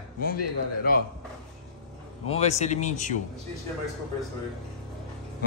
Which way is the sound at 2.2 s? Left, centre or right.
Centre.